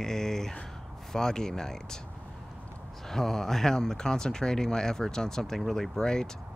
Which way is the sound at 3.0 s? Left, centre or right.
Centre.